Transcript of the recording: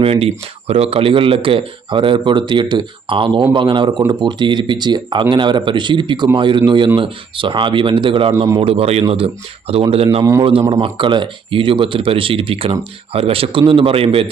വേണ്ടി ഓരോ കളികളിലൊക്കെ അവരെ ഏർപ്പെടുത്തിയിട്ട് ആ നോമ്പ് അങ്ങനെ അവരെ കൊണ്ട് പൂർത്തീകരിപ്പിച്ച് അങ്ങനെ അവരെ പരിശീലിപ്പിക്കുമായിരുന്നു എന്ന് സ്വഹാബി വനിതകളാണ് നമ്മോട് പറയുന്നത്. അതുകൊണ്ട് തന്നെ നമ്മൾ നമ്മുടെ മക്കളെ ഈ രൂപത്തിൽ പരിശീലിപ്പിക്കണം. അവർ വിശക്കുന്നു എന്ന് പറയുമ്പോൾ.